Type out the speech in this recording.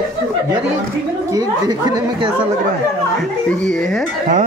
यार ये केक देखने में कैसा लग रहा है? ये है। हाँ।